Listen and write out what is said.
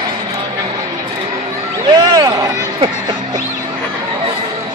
Yeah!